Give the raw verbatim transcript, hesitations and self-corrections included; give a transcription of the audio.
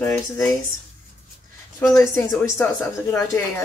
Loads of these. It's one of those things that always starts out as a good idea, you know.